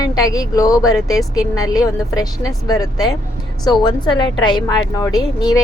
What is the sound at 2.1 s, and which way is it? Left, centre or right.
Speech, centre.